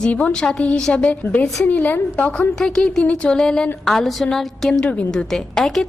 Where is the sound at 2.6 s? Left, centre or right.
Centre.